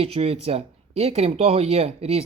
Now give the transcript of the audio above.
І крім того, є різні.